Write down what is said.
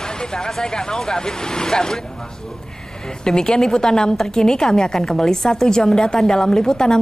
Demikian Liputan 6 terkini, kami akan kembali 1 jam mendatang dalam Liputan 6.